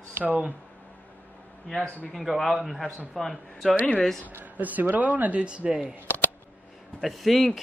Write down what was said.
So yeah, so we can go out and have some fun. So anyways, let's see, what do I want to do today? I think